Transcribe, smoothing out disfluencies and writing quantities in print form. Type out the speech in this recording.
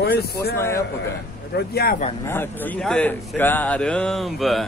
Fosse na época. Rodeavam, né? Aqui, caramba!